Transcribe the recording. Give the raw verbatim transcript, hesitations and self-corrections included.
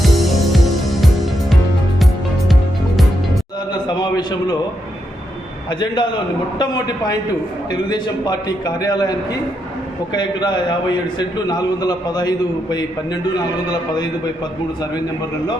సాధారణ సమావేశంలో అజెండాలోని మొట్టమొదటి పాయింట్ తెలుగుదేశం పార్టీ కార్యాలయానికి ఒక ఎకరా యాభై ఏడు సెంట్లు నాలుగు వందల పదహైదు బై పన్నెండు, నాలుగు వందల పదహైదు బై పదమూడు సర్వే నెంబర్లలో.